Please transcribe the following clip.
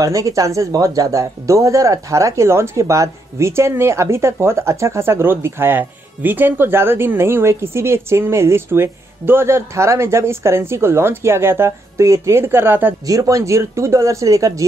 बढ़ने के चांसेस बहुत ज्यादा है। 2018 के लॉन्च के बाद वीचेन ने अभी तक बहुत अच्छा खासा ग्रोथ दिखाया है। वीचेन को ज्यादा दिन नहीं हुए किसी भी एक्सचेंज में लिस्ट हुए। 2018 में जब इस करेंसी को लॉन्च किया गया था तो ये ट्रेड कर रहा था $0.02 से लेकर।